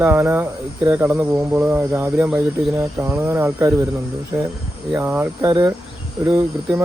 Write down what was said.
ആന ഇക്കരെ കടന്നു പോകുമ്പോൾ രാവിലെയും വൈകിട്ട് ഇതിനെ കാണാൻ ആൾക്കാർ വരുന്നുണ്ട്. പക്ഷേ ഈ ആൾക്കാർ ഒരു കൃത്യമായ